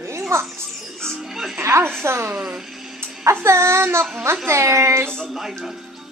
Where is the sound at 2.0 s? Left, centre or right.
Right.